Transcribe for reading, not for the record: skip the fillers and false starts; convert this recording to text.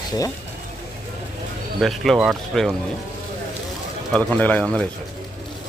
బెస్ట్లో water spray ఉంది. 11,500 వేసారు.